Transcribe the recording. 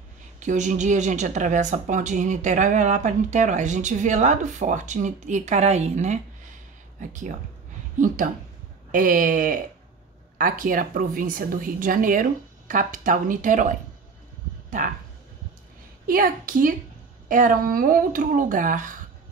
Que hoje em dia a gente atravessa a ponte em Niterói e vai lá para Niterói. A gente vê lá do Forte Icaraí, né? Aqui, ó. Então, aqui era a província do Rio de Janeiro, capital Niterói, tá? E aqui era um outro lugar.